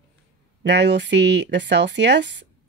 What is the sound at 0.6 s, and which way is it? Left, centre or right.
Speech, right.